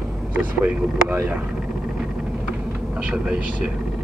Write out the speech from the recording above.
Ze swojego bulaja nasze wejście.